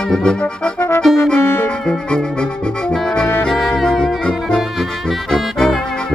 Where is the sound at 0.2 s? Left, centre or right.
Left.